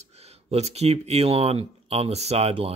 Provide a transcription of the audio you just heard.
Let's keep Elon on the sideline.